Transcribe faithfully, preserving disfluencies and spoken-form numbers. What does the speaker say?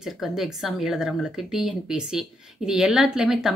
வந்து exam எழுதுறவங்களுக்கு, TNPSC, இது எல்லாத்துலேயுமே தமிழ்.